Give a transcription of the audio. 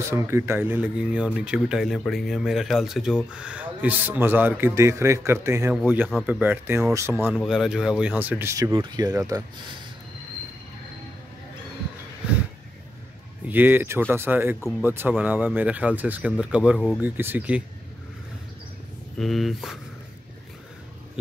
किस्म की टाइलें लगी हुई हैं और नीचे भी टाइलें पड़ी हुई हैं। मेरे ख़्याल से जो इस मज़ार की देख रेख करते हैं वो यहाँ पे बैठते हैं और सामान वगैरह जो है वो यहाँ से डिस्ट्रीब्यूट किया जाता है। ये छोटा सा एक गुंबद सा बना हुआ है, मेरे ख़्याल से इसके अंदर कब्र होगी किसी की।